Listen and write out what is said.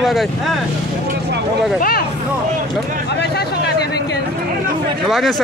Bagay. Bon bagay. Nou pa gen.